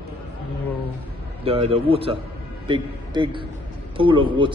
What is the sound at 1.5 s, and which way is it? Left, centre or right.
A man's voice, centre.